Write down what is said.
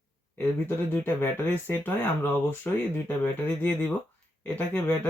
এর ভিতরে দুইটা ব্যাটারি সেট হয়, আমরা অবশ্যই দুইটা ব্যাটারি দিয়ে দিব। এটাকে ব্যাটারি।